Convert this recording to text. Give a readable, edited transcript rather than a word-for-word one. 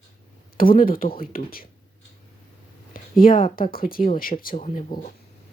То вони до того йдуть. Я так хотіла, щоб цього не було.